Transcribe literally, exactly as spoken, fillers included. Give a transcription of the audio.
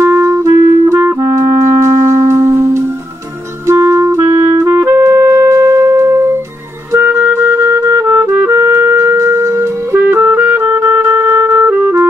(no speech)